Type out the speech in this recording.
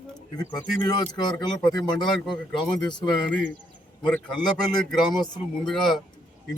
ఇది ప్రతి నియోజకవర్గంలో ప్రతి మండలానికి ఒక గ్రామం తీసుకున్నా కానీ మరి కండ్లపల్లి గ్రామస్తులు ముందుగా.